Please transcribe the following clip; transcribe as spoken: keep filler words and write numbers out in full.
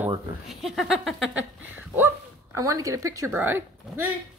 Worker. Whoop! I wanted to get a picture, Bri. Okay.